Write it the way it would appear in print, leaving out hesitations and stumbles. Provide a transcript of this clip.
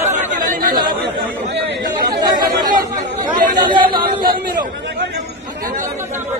మీరు.